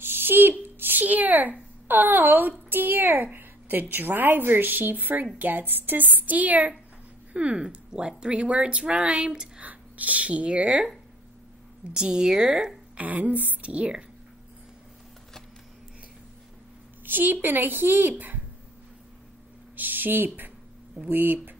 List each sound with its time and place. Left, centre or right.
0.0 s speech: right
7.3 s speech: right
9.6 s speech: right
11.9 s a woman's voice: centre
12.9 s speech: right
17.0 s speech: right
19.7 s speech: right